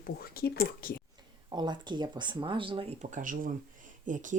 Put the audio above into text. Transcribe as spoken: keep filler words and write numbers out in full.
Пухкі-пухкі. Оладки я посмажила і покажу вам, які.